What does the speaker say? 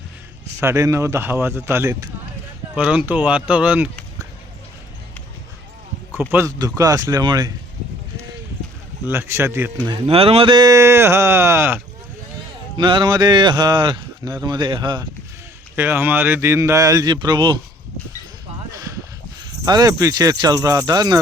9:30, 10 वाजत आलेत, परंतु वातावरण खूपच धुकं असल्यामुळे लक्षात येत नाही. नर्मदे हर, नर्मदे हर, नर्मदे हर. हे हमारे दीनदयाल जी प्रभु. अरे, पीछे चल रहा था.